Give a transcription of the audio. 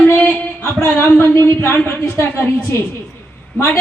એમણે આપણા રામ મંદિરની પ્રાણ પ્રતિષ્ઠા કરી છે. માટે.